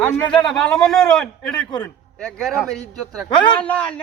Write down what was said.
আপনি যেটা ভালো মনে রইন এটাই করুন। এক গ্রামের ইজ্জত রাখ। এই! না।